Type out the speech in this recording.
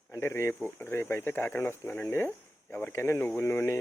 అంటే రేపు అయితే కాకినాడ వస్తున్నానండి. ఎవరికైనా నువ్వుల నూనె.